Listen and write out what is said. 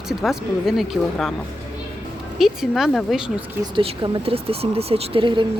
2,5 кг. І ціна на вишню з кісточками 374 гривні.